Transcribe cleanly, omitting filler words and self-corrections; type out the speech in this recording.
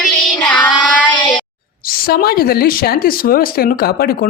ವಿನಾಯಕ. ಸಮಾಜದಲ್ಲಿ ಶಾಂತಿ ಸುವ್ಯವಸ್ಥೆಯನ್ನು ಕಾಪಾಡಿಕೊಂಡು.